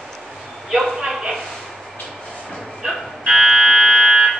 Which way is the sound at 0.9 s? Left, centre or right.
Centre.